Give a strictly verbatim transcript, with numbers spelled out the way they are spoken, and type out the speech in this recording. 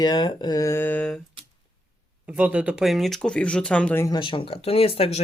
Yy, wodę do pojemniczków i wrzucałam do nich nasionka. To nie jest tak, że